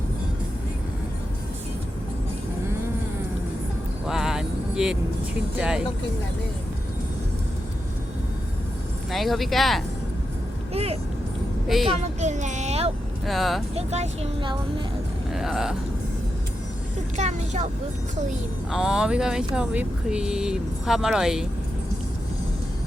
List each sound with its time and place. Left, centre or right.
4.0 s vehicle: centre
5.5 s speech: centre
9.1 s speech: centre
12.2 s speech: right
13.2 s speech: centre
13.7 s speech: right
15.3 s speech: centre
17.2 s speech: right
18.7 s speech: centre